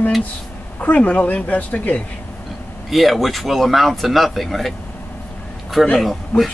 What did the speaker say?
Criminal investigation. Yeah, which will amount to nothing, right? Criminal. Which